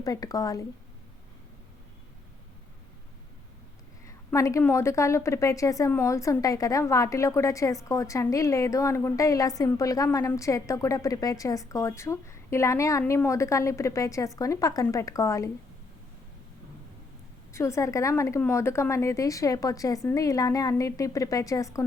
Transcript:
పెట్టుకోవాలి. మనకి మోదకాలు ప్రిపేర్ చేసే మోల్స్ ఉంటాయి కదా, వాటిలో కూడా చేసుకోవచ్చండి. లేదు అనుకుంటే ఇలా సింపుల్గా మనం చేత్తో కూడా ప్రిపేర్ చేసుకోవచ్చు. ఇలానే అన్ని మోదకాల్ని ప్రిపేర్ చేసుకొని పక్కన పెట్టుకోవాలి. చూసారు కదా, మనకి మోదకం అనేది షేప్ వచ్చేసింది. ఇలానే అన్నిటినీ ప్రిపేర్ చేసుకుని.